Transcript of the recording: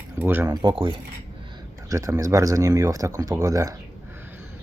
W górze mam pokój, także tam jest bardzo niemiło w taką pogodę.